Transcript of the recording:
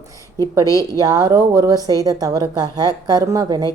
இப்படி யாரோ ஒருவர் செய்த தவறுக்காக கர்ம வினை.